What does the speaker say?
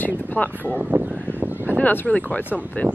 To the platform. I think that's really quite something.